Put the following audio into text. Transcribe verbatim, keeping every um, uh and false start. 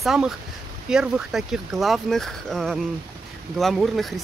Самых первых таких главных эм, гламурных.